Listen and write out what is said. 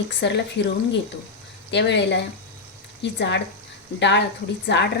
मिक्सरला फिरवून घेतो. त्यावेळेला ही जाड डाळ थोडी जाड.